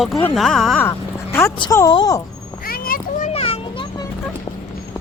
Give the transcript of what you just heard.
그거 나 다쳐. 아니야, 손 안 잡을 거.